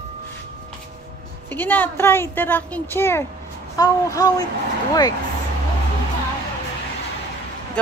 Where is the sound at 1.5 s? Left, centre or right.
Centre.